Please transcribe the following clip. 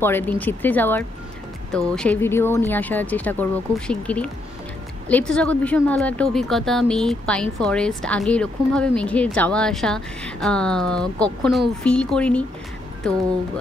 পরের দিন চিত্রে যাওয়ার, তো সেই ভিডিও নিয়ে আসার চেষ্টা করব খুব শিগগিরই। লেপচাজগৎ ভীষণ ভালো একটা অভিজ্ঞতা। মেঘ, পাইন ফরেস্ট, আগে এরকমভাবে মেঘের যাওয়া আসা কখনো ফিল করিনি। তো।